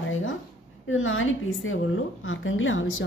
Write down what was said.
പറയുക. ഇത് 4 പീസേ ഉള്ളൂ. ആർക്കെങ്കിലും ആവശ്യം.